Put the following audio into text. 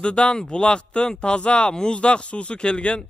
Булактын таза муздак суусу келген.